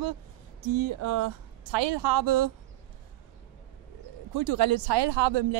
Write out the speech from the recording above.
Die Teilhabe, kulturelle Teilhabe im